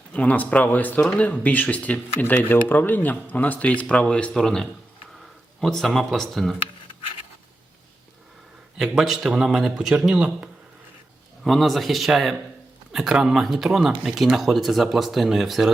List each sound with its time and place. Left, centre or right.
0.1 s speech: centre
8.8 s speech: centre
11.4 s speech: centre